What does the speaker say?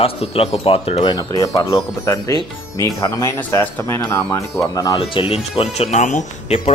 స్తుతులకు పాత్రుడైన ప్రియ పరలోకపు తండ్రి, మీ ఘనమైన శ్రేష్టమైన నామానికి వందనాలు చెల్లించుకొంచున్నాము. ఎప్పుడు.